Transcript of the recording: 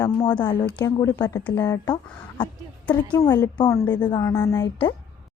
അമ്മ അത് ആലോചിക്കാൻ കൂടി പറ്റത്തില്ല കേട്ടോ. അത്രയ്ക്കും വലിപ്പമുണ്ട് ഇത് കാണാനായിട്ട്.